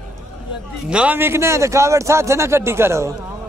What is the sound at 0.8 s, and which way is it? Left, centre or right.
Speech, centre.